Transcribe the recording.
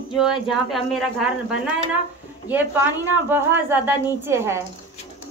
जो है जहाँ पे अब मेरा घर बना है ना, ये पानी ना बहुत ज़्यादा नीचे है।